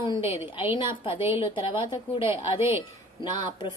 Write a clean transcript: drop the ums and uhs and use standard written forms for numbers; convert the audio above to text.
ఉండేది. అయినా 10 ఏళ్ళ తర్వాత కూడా అదే నా.